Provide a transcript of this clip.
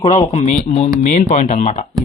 కూడా ఒక main point అనమాట.